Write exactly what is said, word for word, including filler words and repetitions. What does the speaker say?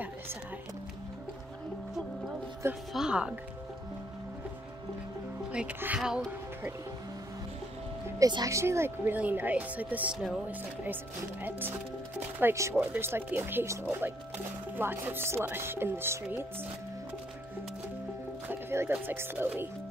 Outside. I love the fog. Like, how pretty. It's actually like really nice. Like the snow is like nice and wet. Like sure, there's like the occasional like lots of slush in the streets. Like I feel like that's like slowly.